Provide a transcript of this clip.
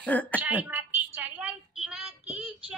Chay makichallayki makicha.